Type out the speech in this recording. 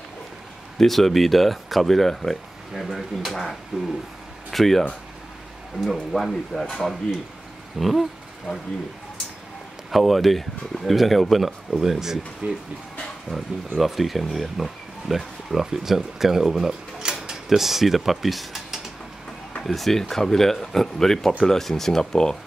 This will be the Cavalier, right? Cavalier King Charles, 2. 3, ah. No, one is a corgi. Hmm? Corgi. How old are they? You can open up. Open and see. Roughly can we? No, there, roughly. Can open up. Just see the puppies. You see, Cavalier, very popular in Singapore.